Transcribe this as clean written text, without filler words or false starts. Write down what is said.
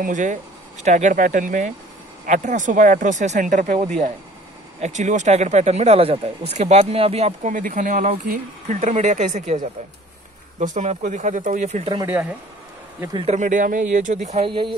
मुझे staggered pattern में 1800 bye 1800 centre पे वो दिया है। एक्चुअली वो स्टैगर्ड पैटर्न में डाला जाता है। उसके बाद में अभी आपको मैं दिखाने वाला हूँ कि फिल्टर मीडिया कैसे किया जाता है। दोस्तों मैं आपको दिखा देता हूँ, ये फिल्टर मीडिया है। ये फिल्टर मीडिया में ये जो दिखाई, ये।